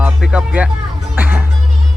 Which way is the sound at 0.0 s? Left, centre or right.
Centre.